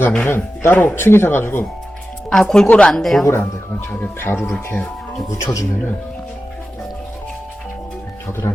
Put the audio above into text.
하면은 따로 층이 서가지고 아, 골고루 안 돼요. 골고루 안 돼. 그럼 자기 가루를 이렇게 묻혀주면은 겨드랑이.